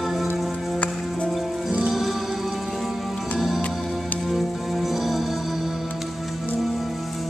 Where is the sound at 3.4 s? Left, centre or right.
Centre.